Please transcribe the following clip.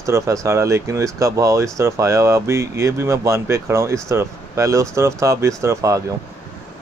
तरफ है सारा, लेकिन इसका बहाव इस तरफ आया हुआ। अभी ये भी मैं बांध पे खड़ा हूँ इस तरफ, पहले उस तरफ था, अब इस तरफ आ गया हूँ।